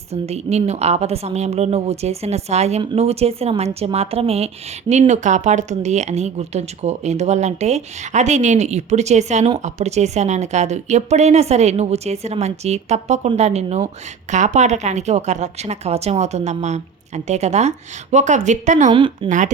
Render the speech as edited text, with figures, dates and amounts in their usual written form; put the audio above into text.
నిన్ను ఆపద సమయంలో నువ్వు చేసిన సాయం, నువ్వు చేసిన మంచి మాత్రమే నిన్ను కాపాడుతుంది అని గుర్తుంచుకో. ఎందువల్లంటే అది నేను ఇప్పుడు చేశాను, అప్పుడు చేశానని కాదు, ఎప్పుడైనా సరే నువ్వు చేసిన మంచి తప్పకుండా నిన్ను కాపాడటానికి ఒక రక్షణ కవచం అవుతుందమ్మా. అంతే కదా. ఒక విత్తనం నాటి.